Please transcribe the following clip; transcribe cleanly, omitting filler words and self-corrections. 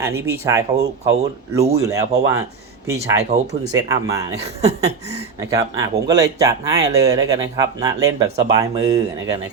อันนี้พี่ชายเขารู้อยู่แล้ว เพราะว่าพี่ชายเขาเพิ่ง set up มา นะครับผมก็เลยจัดให้เลยแล้วกันนะครับนะเล่นแบบสบายมือนะกันนะ